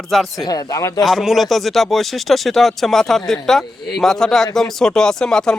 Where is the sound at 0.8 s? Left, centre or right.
Left.